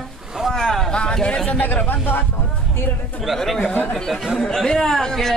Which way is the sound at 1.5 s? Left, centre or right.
Left.